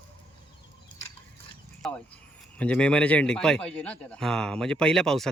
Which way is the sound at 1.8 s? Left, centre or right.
Centre.